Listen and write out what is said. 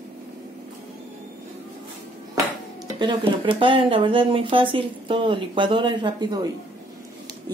Espero que lo preparen, la verdad es muy fácil, todo de licuadora y rápido y